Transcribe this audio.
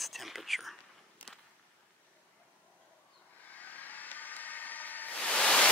Temperature.